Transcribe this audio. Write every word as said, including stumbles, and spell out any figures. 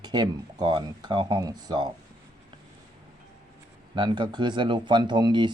เข้มก่อนเข้าห้องสอบ นั่นก็คือสรุปฟันธง